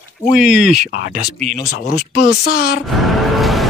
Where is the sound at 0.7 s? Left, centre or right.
Left.